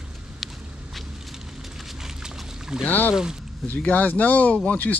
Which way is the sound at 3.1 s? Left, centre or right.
Centre.